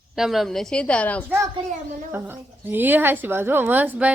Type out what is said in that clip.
રામ રામ ને સીતારામ. એ હાચી વાત હો મહેશભાઈ.